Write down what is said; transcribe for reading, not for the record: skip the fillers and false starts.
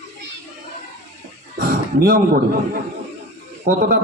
নিয়ম করে কতটা।